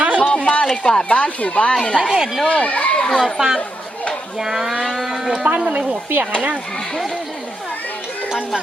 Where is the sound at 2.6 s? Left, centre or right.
Left.